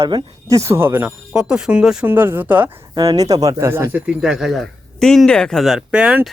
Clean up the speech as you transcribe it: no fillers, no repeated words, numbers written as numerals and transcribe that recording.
পারবেন, কিছু হবে না। কত সুন্দর সুন্দর জুতা নিতে পারতেছেন। আছে তিনটা 1000। তিনটে 1000 প্যান্ট।